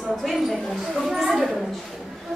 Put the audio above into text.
Co jim řekneš? Schovíte se do domečku.